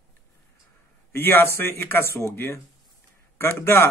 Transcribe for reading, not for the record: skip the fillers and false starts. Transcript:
Ясы и косоги, когда